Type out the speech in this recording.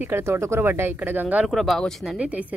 ఇక్కడ తోటకూర పడ్డాయి. ఇక్కడ గంగారు కూర బాగా వచ్చిందండి.